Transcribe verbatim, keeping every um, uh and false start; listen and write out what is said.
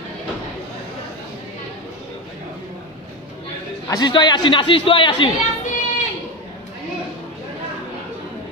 Assis-toi Yacine, assis-toi Yacine.